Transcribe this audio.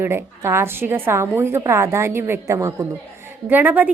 കാർഷിക സാമൂഹിക പ്രാധാന്യം വ്യക്തമാക്കുന്നു. ഗണപതി.